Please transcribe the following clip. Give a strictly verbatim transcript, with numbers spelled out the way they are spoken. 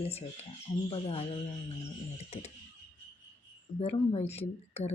വയ്ക്കാം. ഒമ്പത് ആരോഗ്യ ഗുണങ്ങൾ നേടിത്തരും. വെറും വയറ്റിൽ.